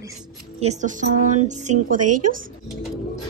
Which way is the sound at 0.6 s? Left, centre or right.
Right.